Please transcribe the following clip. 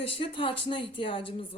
Kaşığı tarçına ihtiyacımız